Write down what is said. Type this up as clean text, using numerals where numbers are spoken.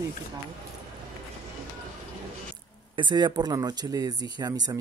Ese día por la noche les dije a mis amigos.